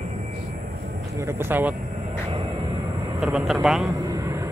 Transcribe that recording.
Ada pesawat terbang-terbang.